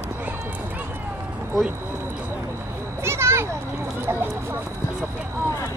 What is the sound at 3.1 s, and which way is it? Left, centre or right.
Children playing, right.